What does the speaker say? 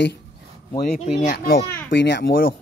មួយនេះពីរនាក់នោះពីរនាក់មួយនោះ។